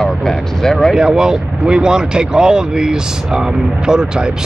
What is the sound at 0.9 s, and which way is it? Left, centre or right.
Speech, centre.